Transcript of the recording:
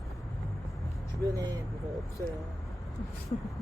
주변에 뭐가 없어요.